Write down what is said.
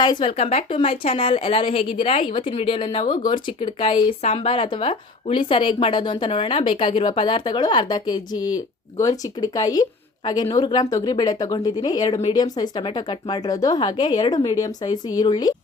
Guys, welcome back to my channel. ಎಲ್ಲರೂ ಹೇಗಿದ್ದೀರಾ? ಇವತ್ತಿನ ವಿಡಿಯೋದಲ್ಲಿ ನಾವು ಗೋರ್ ಚಿಕ್ಕಡಿಕಾಯಿ ಸಾಂಬಾರ್ ಅಥವಾ ಹುಳಿ ಸಾರು ಹೇಗೆ ಮಾಡೋದು ಅಂತ ನೋಡೋಣ. ಬೇಕಾಗಿರುವ ಪದಾರ್ಥಗಳು: ಅರ್ಧ ಕೆಜಿ ಗೋರ್ ಚಿಕ್ಕಡಿಕಾಯಿ, ಹಾಗೆ 100 ಗ್ರಾಮ್ ತೊಗರಿಬೇಳೆ ತೊಗೊಂಡಿದ್ದೀನಿ, 2 medium size tomato cut ಮಾಡಿರೋದು, ಹಾಗೆ 2 ಮೀಡಿಯಂ ಸೈಜ್ ಈರುಳ್ಳಿ.